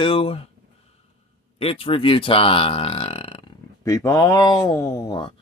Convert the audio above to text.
It's review time, people.